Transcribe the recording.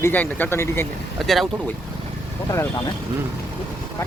Design, ચણતરની design અત્યારે આવું થોડું હોય. કોતરેલું કામ હે. હમ.